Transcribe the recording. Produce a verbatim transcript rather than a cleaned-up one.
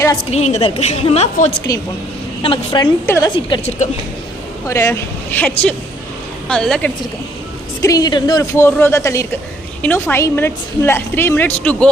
எல்லா ஸ்க்ரீன் இங்கே தான் இருக்குது. நம்ம ஃபோர்த் ஸ்க்ரீன் போகணும். நமக்கு ஃப்ரண்ட்டில் தான் சீட் கிடச்சிருக்கு. ஒரு ஹெச் அதுதான் கிடச்சிருக்கு. ஸ்க்ரீன் கிட்ட இருந்து ஒரு ஃபோர் ரோ தான் தள்ளி இருக்கு. இன்னும் ஃபைவ் மினிட்ஸ் இல்லை, three minutes to go.